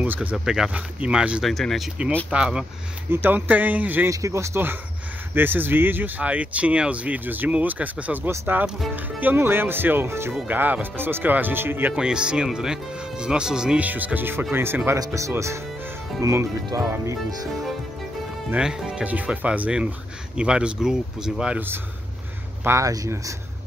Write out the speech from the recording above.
Músicas, eu pegava imagens da internet e montava. Então tem gente que gostou desses vídeos. Aí tinha os vídeos de música, as pessoas gostavam. E eu não lembro se eu divulgava, as pessoas que a gente ia conhecendo, né? Os nossos nichos, que a gente foi conhecendo várias pessoas no mundo virtual, amigos, né? Que a gente foi fazendo em vários grupos, em várias páginas.